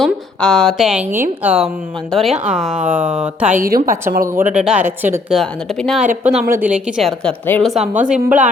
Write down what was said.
തേങ്ങയും എന്താ പറയുക, തൈരും പച്ചമുളകും കൂടെ ഇട്ടിട്ട് അരച്ചെടുക്കുക. എന്നിട്ട് പിന്നെ അരപ്പ് നമ്മൾ ഇതിലേക്ക് ചേർക്കുക. അത്രയേ ഉള്ളൂ സംഭവം, സിമ്പിളാണ്.